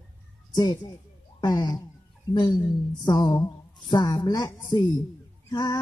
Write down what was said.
7 8 1 2 3และ4 5